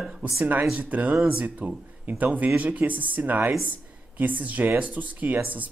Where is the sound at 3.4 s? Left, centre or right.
Right.